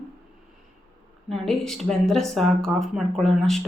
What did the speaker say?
ನೋಡಿ, ಇಷ್ಟು ಬೆಂದರೆ ಸಾಕು, ಆಫ್ ಮಾಡ್ಕೊಳ್ಳೋಣ. ಅಷ್ಟು.